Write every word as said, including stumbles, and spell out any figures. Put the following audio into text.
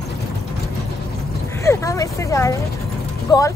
हम इससे जा रहे हैं गोल्फ।